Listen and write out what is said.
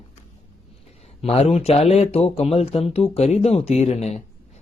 મારું ચાલે તો કમલતંતુ કરી દઉં તીરને.